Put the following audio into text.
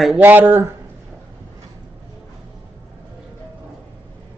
Water.